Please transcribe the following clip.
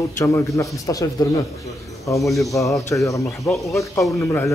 الثمن قلنا 15000 درهم. ها هما اللي بغاها حتى هي راه مرحبا، وغتلقاو النمرة على.